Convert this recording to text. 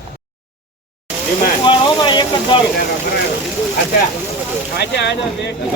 વાળો ભાઈ, એક જ ધારો. આજે.